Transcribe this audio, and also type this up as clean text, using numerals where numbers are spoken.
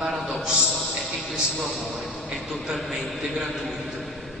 Paradosso è che questo amore è totalmente gratuito.